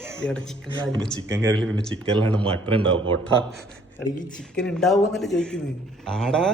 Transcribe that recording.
എടാ ചിക്കൻ കാലി. പിന്നെ ചിക്കൻ കറിയിൽ പിന്നെ ചിക്കനിലാണ് മട്ടൺ ഉണ്ടാവും പൊട്ടാ. എടാ, ഈ ചിക്കൻ ഉണ്ടാവുമെന്നല്ലേ ചോദിക്കുന്നത്. ആടാ.